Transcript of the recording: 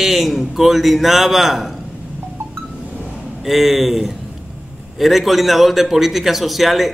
Coordinaba, era el coordinador de políticas sociales.